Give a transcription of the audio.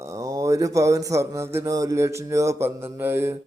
ഒരു പവൻ സ്വർണത്തിന് 1 ലക്ഷം രൂപ 12,000.